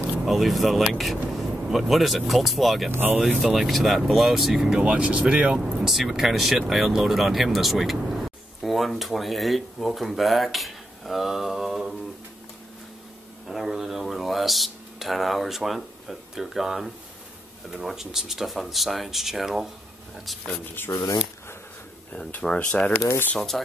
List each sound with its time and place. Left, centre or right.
0.2 s speech: centre
2.9 s speech: right
3.3 s speech: centre; by 5.6 s right
5.6 s speech: centre
13.5 s speech: centre
20.8 s speech: left
22.4 s speech: centre
22.9 s speech: left
23.5 s speech: centre